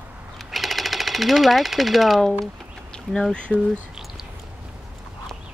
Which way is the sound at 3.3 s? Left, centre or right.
Centre.